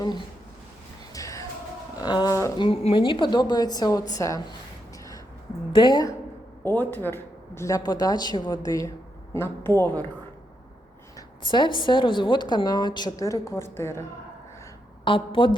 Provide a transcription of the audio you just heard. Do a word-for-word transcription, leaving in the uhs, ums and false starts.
А, м- мені подобається оце. Де отвір для подачі води на поверх? Це все розводка на чотири квартири. А.